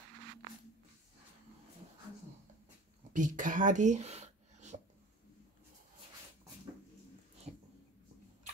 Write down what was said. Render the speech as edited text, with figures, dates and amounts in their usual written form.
Bikadi.